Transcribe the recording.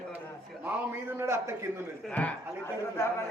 మామ మీద ఉన్నాడు, అత్త కింద ఉన్నది. వాళ్ళిద్దరు.